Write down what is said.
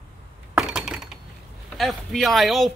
FBI,